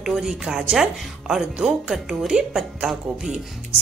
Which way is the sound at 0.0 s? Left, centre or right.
Centre.